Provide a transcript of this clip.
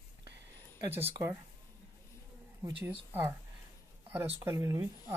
H square, which is R. R square will be